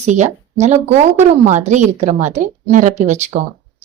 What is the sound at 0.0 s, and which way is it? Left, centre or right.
A woman's voice, right.